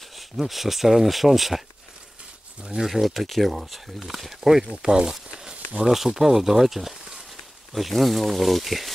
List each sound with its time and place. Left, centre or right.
0.4 s speech: centre
2.7 s speech: centre
4.8 s speech: right
5.3 s a sound: right
6.0 s speech: centre